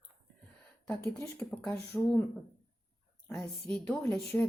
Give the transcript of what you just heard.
Так, і трішки покажу свій догляд, що я